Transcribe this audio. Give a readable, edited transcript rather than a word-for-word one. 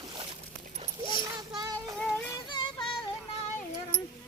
என்ன எழுது 10,000.